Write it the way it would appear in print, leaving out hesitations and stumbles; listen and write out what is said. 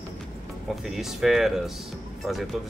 Conferir esferas, fazer todo